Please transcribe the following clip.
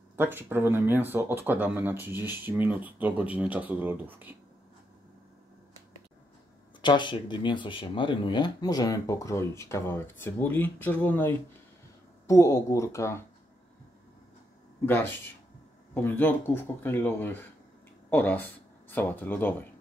Tak przyprawione mięso odkładamy na 30 minut do godziny czasu do lodówki. W czasie, gdy mięso się marynuje, możemy pokroić kawałek cebuli czerwonej, pół ogórka, garść pomidorków koktajlowych oraz sałaty lodowej.